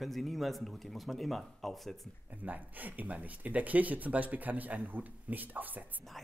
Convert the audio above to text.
Können Sie niemals einen Hut, den muss man immer aufsetzen. Nein, immer nicht. In der Kirche zum Beispiel kann ich einen Hut nicht aufsetzen. Nein.